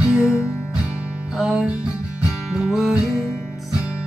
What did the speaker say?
You are the words.